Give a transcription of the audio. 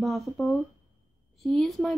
Possible. She is my